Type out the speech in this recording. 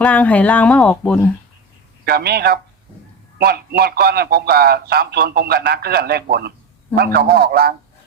ล่างให้ล่างมาออกบน ก็มีครับ งวดก่อนนั้นผมก็30ผมก็นักคือกันเลขบน มันก็บ่ออกล่าง